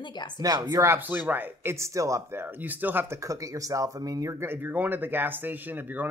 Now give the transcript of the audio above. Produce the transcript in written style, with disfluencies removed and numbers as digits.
The gas station. No, you're absolutely right. It's still up there. You still have to cook it yourself. I mean, if you're going to the gas station, if you're going